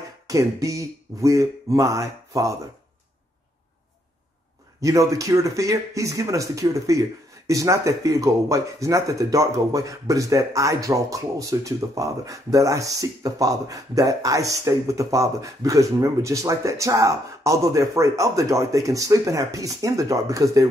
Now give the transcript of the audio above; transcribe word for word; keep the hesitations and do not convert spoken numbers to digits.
Can be with my Father. You know the cure to fear? He's given us the cure to fear. It's not that fear go away. It's not that the dark go away, but it's that I draw closer to the Father, that I seek the Father, that I stay with the Father. Because remember, just like that child, although they're afraid of the dark, they can sleep and have peace in the dark because they're